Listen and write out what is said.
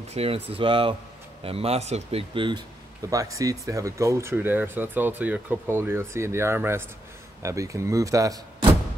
Clearance as well, a massive big boot. The back seats, they have a go through there, so that's also your cup holder you'll see in the armrest, but you can move that.